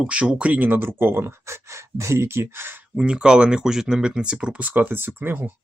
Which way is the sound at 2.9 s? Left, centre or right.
Centre.